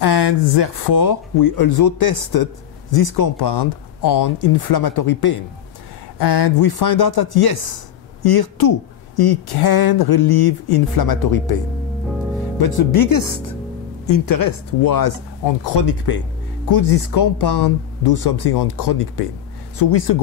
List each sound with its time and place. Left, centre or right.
0.0 s speech: left
12.5 s speech: left